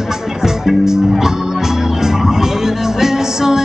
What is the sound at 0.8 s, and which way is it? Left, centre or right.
Speech, centre.